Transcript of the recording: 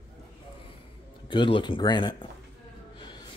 Good looking granite.